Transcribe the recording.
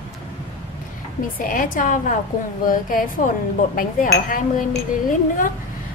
Mình sẽ cho vào cùng với cái phần bột bánh dẻo 20 ml nước.